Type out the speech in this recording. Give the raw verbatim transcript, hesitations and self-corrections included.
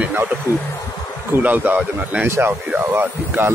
နောက်တစ်ခုခုလောက်သာကျွန်တော်လမ်းလျှောက်နေတာပါ။ဒီကား။